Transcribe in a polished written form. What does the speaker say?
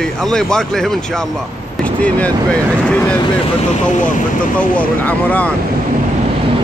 الله يبارك لهم ان شاء الله. عشتينا دبي، عشتينا دبي في التطور، في التطور والعمران.